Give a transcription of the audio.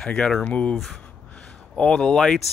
I gotta remove all the lights.